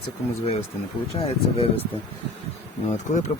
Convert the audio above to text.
Комусь вивезти, не виходить вивезти. Ну, от коли.